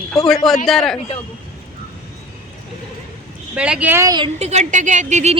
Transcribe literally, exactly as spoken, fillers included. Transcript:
ಒದ್ದಾರ. ಬೆಳಗ್ಗೆ ಎಂಟು ಗಂಟೆಗೆ ಎದ್ದಿದ್ದೀನಿ.